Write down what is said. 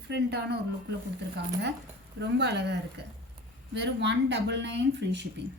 டிஃப்ரெண்ட்டான ஒரு லுக்கில் கொடுத்துருக்காங்க. ரொம்ப அழகாக இருக்குது. வெறும் 199 ஃப்ரீ ஷிப்பிங்.